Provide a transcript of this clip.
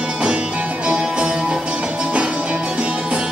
(no speech)